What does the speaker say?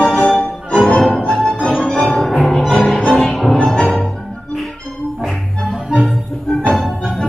(no speech)